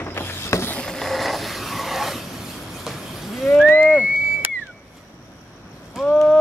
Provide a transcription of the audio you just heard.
2。